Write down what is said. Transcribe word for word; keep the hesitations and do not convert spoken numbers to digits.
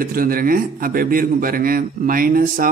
எடுத்துட்டு வந்துருங்க. அப்போ எப்படி இருக்கும் பாருங்க, மைனஸ்.